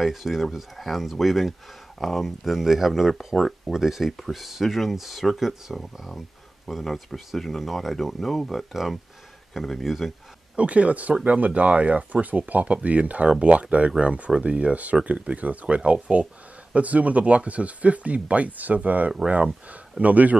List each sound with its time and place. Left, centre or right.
0.0 s speech: centre
10.5 s speech: right